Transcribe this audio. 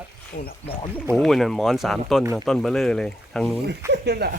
โอ้น่ะหมอน โอ้ยนั่นหมอนสามต้นนะต้นเบ้อเร่อเลยทางนู้น นั่นน่ะ